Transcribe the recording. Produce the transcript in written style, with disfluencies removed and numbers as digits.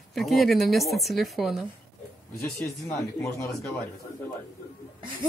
Прикинь, Арина вместо телефона. Здесь есть динамик, можно разговаривать.